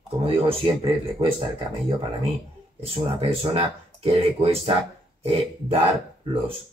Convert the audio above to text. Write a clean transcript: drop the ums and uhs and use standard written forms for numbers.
Como digo siempre, le cuesta el camello para mí. Es una persona que le cuesta dar los